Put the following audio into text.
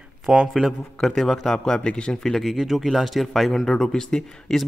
Form fill up करते वक्त आपको एप्लीकेशन फ़ी लगेगी जो कि last year 500 rupees थी, इस।